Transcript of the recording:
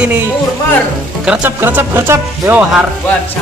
Ini. Gercep, gercep, gercep. Yo,